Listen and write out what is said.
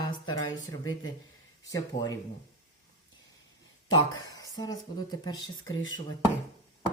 Стараюсь робити все порівну. Так, зараз буду тепер ще скришувати.